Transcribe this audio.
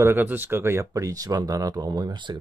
岡田和睦がやっぱり一番だなとは思いましたけど。